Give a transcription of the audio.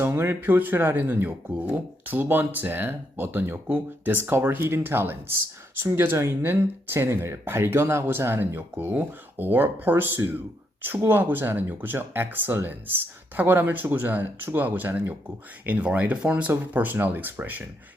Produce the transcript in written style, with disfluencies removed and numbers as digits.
을 표출하려는 욕구. 두 번째, 어떤 욕구? Discover hidden talents. 숨겨져 있는 재능을 발견하고자 하는 욕구. Or pursue. 추구하고자 하는 욕구죠. Excellence. 탁월함을 추구하고자 하는 욕구. In varied forms of personal expression.